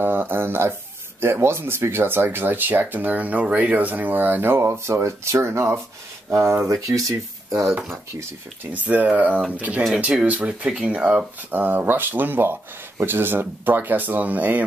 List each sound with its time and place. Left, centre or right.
0.0 s speech: right
8.6 s speech: right
11.5 s speech: right